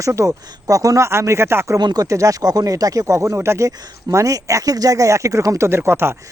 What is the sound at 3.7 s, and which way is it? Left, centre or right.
Speech, right.